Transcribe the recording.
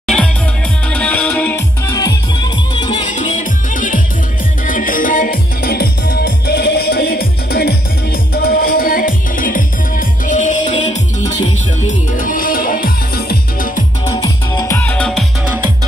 DJ Shabir.